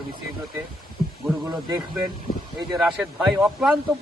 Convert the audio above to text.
BC এগ্রোতে গরুগুলো দেখবেন। এই যে রাশেদ ভাই অক্লান্ত।